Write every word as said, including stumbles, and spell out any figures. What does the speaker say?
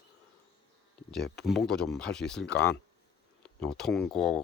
이제 분봉도 좀 할 수 있으니까 요 통고.